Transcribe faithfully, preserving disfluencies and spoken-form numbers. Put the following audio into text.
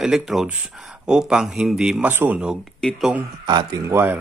Electrodes upang hindi masunog itong ating wire.